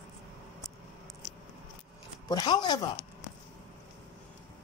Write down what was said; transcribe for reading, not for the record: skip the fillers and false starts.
But however,